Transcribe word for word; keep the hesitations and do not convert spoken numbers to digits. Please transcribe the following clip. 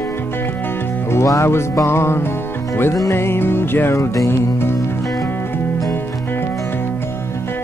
Oh, I was born with the name Geraldine.